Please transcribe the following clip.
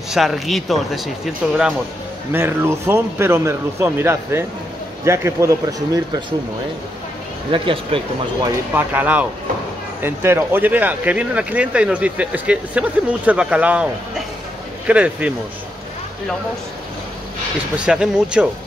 Sarguitos de 600 gramos. Merluzón, pero merluzón, mirad, ¿eh? Ya que puedo presumir, presumo, ¿eh? Mirad qué aspecto más guay, bacalao entero. Oye, vea, que viene una clienta y nos dice, es que se me hace mucho el bacalao. ¿Qué le decimos? Lomos. Y pues se hace mucho.